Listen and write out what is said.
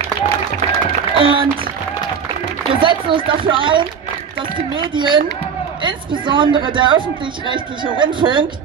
Und wir setzen uns dafür ein, dass die Medien, insbesondere der öffentlich-rechtliche Rundfunk,